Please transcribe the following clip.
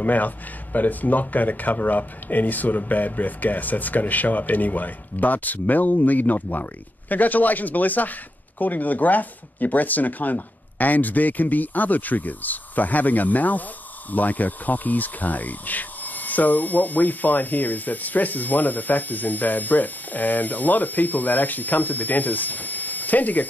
Mouth, but it's not going to cover up any sort of bad breath gas. That's going to show up anyway. But Mel need not worry. Congratulations, Melissa. According to the graph, your breath's in a coma. And there can be other triggers for having a mouth like a cocky's cage. So what we find here is that stress is one of the factors in bad breath, and a lot of people that actually come to the dentist tend to get